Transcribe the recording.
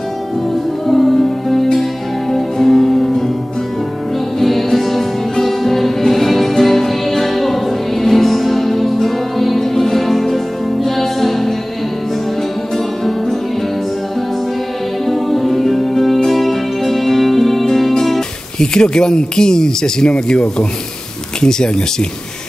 Y creo que van 15, si no me equivoco. 15 años, sí.